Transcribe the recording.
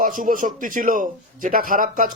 অশুভ শক্তি ছিল যেটা খারাপ কাজ।